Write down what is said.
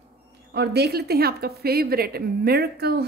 और देख लेते हैं आपका फेवरेट मिरेकल।